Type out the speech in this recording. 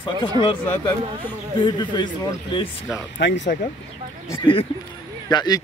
Sakallar zaten baby face role plays. Hangi sakal? Ya ilk.